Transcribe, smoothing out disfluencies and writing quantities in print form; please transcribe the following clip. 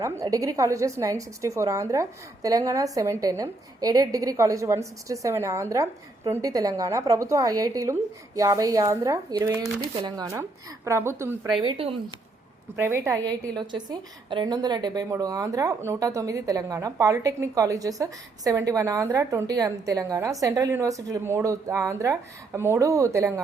Degree colleges 964 Andhra, Telangana 710. Aided degree college 167 Andhra, 20 Telangana. ప్రభుత్వ ఐఐటీలు 50 ఆంధ్ర, 28 తెలంగాణ. ప్రభుత్వం private ఐఐటీలు వచ్చేసి 273 Andhra, 109 Telangana. Polytechnic colleges 71 Andhra, 20 Telangana. Central యూనివర్సిటీలు 3 ఆంధ్ర, 3 తెలంగాణ.